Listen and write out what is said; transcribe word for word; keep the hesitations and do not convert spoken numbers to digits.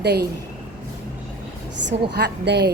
Day. So hot day.